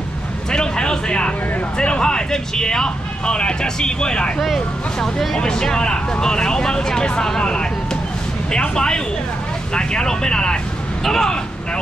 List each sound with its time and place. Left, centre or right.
0.5 s a sound: left
1.8 s speech: left
5.4 s speech: centre